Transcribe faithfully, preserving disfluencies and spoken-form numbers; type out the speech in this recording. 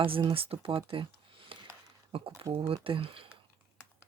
Наступати, окуповувати.